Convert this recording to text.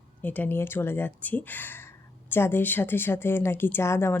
এটা নিয়ে চলে যাচ্ছি। চাঁদের সাথে সাথে নাকি চাঁদ আমাদের।